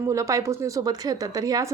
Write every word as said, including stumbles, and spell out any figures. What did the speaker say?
मुलं पायपुसणीसोबत खेळतात, तर हे असं.